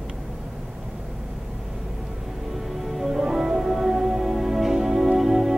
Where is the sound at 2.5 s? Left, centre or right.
Centre.